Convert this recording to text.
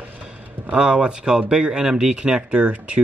what's it called, bigger NMD connector to